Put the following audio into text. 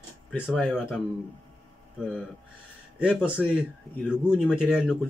Присваивая там эпосы и другую нематериальную культуру.